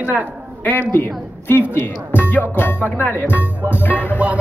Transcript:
MB, 50, Йоко, погнали!